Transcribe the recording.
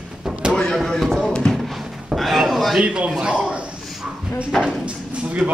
That way y'all go your toe. I ain't like deep on my hard. That's a good.